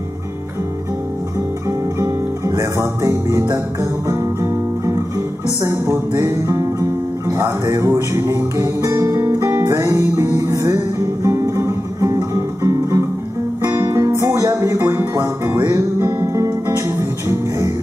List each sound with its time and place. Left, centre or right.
2.0 s music: right